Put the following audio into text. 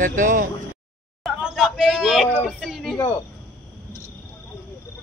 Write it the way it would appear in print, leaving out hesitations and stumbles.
Satu. Dua, tiga.